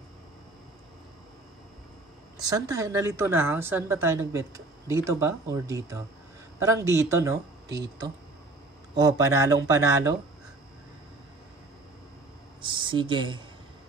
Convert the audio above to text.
Saan tayo? Nalito na ako. Saan ba tayo nag-bet? Dito ba? Or dito? Parang dito, no? Dito. Oh, panalong panalo. Sige.